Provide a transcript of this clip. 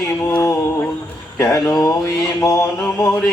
মন, কেন মন মরে।